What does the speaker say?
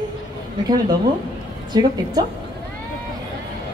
이렇게 하면 너무 즐겁겠죠?